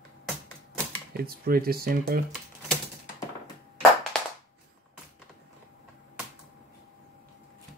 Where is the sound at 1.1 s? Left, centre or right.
Right.